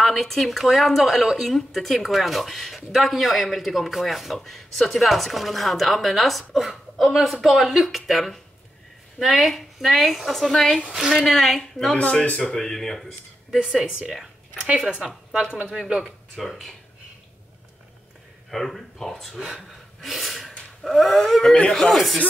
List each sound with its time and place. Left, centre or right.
0.0 s speech: centre
10.9 s speech: centre
11.1 s speech: centre
11.9 s speech: left
13.5 s speech: centre
14.6 s speech: centre
16.0 s speech: centre
18.5 s speech: centre
19.5 s gasp: centre
20.8 s speech: centre